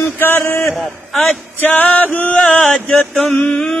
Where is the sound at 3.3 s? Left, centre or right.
Centre.